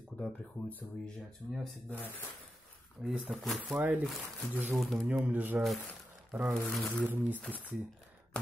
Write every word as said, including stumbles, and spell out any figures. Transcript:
Куда приходится выезжать. У меня всегда есть такой файлик дежурный, в нем лежат разные зернистости.